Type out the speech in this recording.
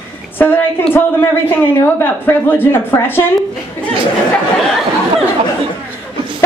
So that I can tell them everything I know about privilege and oppression?